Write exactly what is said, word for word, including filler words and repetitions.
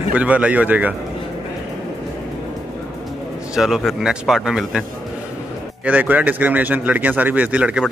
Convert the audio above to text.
कुछ भला ही हो जाएगा। चलो फिर नेक्स्ट पार्ट में मिलते हैं। ये देखो यार डिस्क्रिमिनेशन, लड़कियां सारी भेज दी, लड़के।